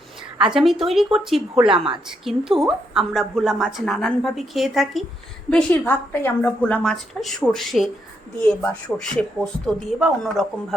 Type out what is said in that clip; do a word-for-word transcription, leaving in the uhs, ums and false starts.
আজ আমি তৈরি করছি ভোলা মাছ, কিন্তু আমরা ভোলা মাছ নানানভাবে খেয়ে থাকি। বেশিরভাগটাই আমরা ভোলা মাছটা সর্ষে দিয়ে বা সর্ষে পোস্ত দিয়ে বা অন্যরকমভাবে।